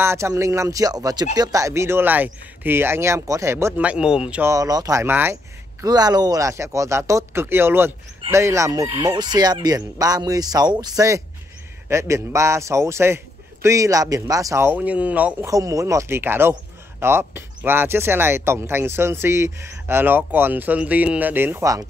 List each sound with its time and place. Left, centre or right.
0.0 s speech: centre